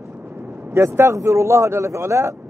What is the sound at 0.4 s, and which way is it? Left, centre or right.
A man's voice, right.